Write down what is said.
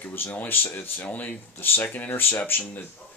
It's the second interception that